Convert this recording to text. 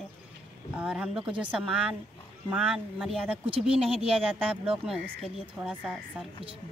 और हम लोग को जो सम्मान मान मर्यादा कुछ भी नहीं दिया जाता है ब्लॉक में, उसके लिए थोड़ा सा सर कुछ।